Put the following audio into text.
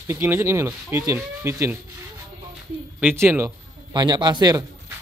Bikin licin ini loh, licin, licin. Licin loh, banyak pasir.